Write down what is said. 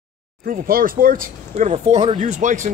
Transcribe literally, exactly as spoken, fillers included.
Approval Power Sports. Look at over four hundred used bikes in.